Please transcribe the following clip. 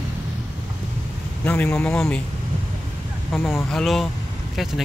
Nang Mi ngomong Mi. Ngomong halo, kayak jeneng.